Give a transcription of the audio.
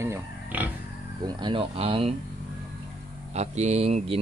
Nyo kung ano ang aking.